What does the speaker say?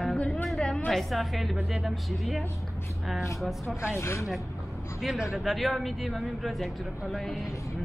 پیسه خیلی بلده آدم شیریه. باز خو خیر بریم یک دل را در دریا میدیم. همین روز یک جور کالای.